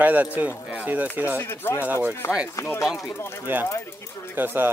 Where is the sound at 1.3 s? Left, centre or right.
Left.